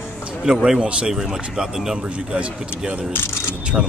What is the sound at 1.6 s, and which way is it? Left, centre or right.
Speech, right.